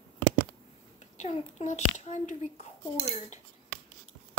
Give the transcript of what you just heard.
I don't have much time to record.